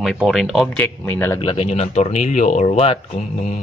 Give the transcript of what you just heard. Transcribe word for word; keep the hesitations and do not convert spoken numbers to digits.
May foreign object, may nalaglagan nyo ng tornilyo or what, kung nung